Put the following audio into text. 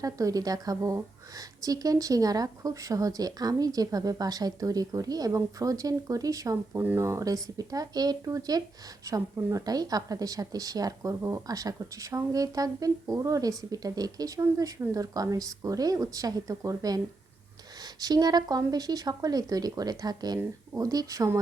তৈরি দেখাবো। চিকেন সিঙ্গারা খুব সহজে আমি যেভাবে বাসায় তৈরি করি এবং ফ্রোজেন করি, সম্পূর্ণ রেসিপিটা A to Z সম্পূর্ণটাই আপনাদের সাথে শেয়ার করব। আশা করছি সঙ্গেই থাকবেন, পুরো রেসিপিটা দেখে সুন্দর সুন্দর কমেন্টস করে উৎসাহিত করবেন। সিঙ্গারা কম বেশি সকলেই তৈরি করে থাকেন, অধিক সময়।